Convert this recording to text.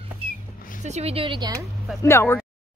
So should we do it again? But No, we're.